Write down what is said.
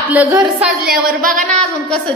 आपलं घर साजल्यावर बघा ना अजून कसं.